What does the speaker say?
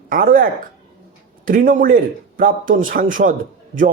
আরও এক তৃণমূলের প্রাক্তন সাংসদ।